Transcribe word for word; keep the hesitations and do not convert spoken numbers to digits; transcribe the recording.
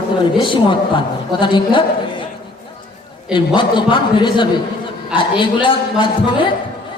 বর্তমানে বেশি মদ পান করে, কথা ঠিক না? এই মদ্যপান বেড়ে যাবে, আর এগুলার মাধ্যমে।